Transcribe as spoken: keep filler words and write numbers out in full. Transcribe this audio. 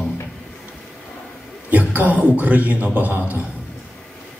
Яка Україна багата!